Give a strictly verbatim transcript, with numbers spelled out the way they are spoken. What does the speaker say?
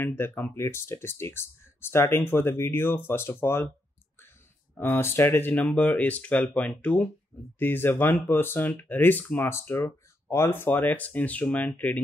The complete statistics. Starting for the video, first of all, uh, strategy number is twelve point two. This is a one percent risk master all forex instrument trading.